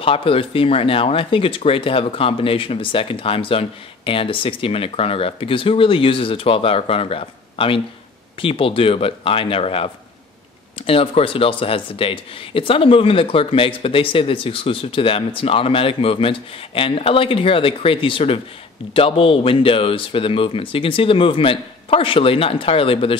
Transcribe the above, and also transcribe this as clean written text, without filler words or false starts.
Popular theme right now, and I think it's great to have a combination of a second time zone and a 60-minute chronograph, because who really uses a 12-hour chronograph? I mean, people do, but I never have. And of course, it also has the date. It's not a movement that Clerc makes, but they say that it's exclusive to them. It's an automatic movement, and I like it here how they create these sort of double windows for the movement. So you can see the movement partially, not entirely, but there's